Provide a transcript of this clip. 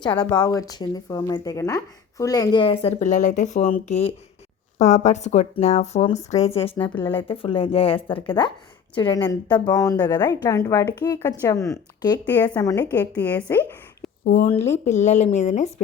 చాలా బాగా వచ్చింది ఫోమ్ అయితే కన్నా. ఫుల్ ఎంజాయ్ చేస్తారు పిల్లలు అయితే. ఫోమ్కి పాపర్స్ కొట్టిన, ఫోమ్ స్ప్రే చేసిన పిల్లలు అయితే ఫుల్ ఎంజాయ్ చేస్తారు కదా. చూడండి ఎంత బాగుందో కదా. ఇట్లాంటి వాటికి కొంచెం కేక్ తీసేసామండి. కేక్ తీసేసి ఓన్లీ పిల్లల మీదనే.